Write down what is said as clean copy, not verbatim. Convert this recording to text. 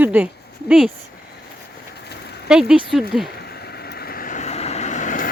Сюди, десь. Та йди сюди.